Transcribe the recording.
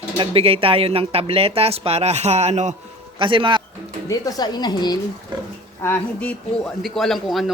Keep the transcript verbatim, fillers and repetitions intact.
Nagbigay tayo ng tabletas para ano, kasi mga dito sa inahin, ah, hindi po, hindi ko alam kung ano.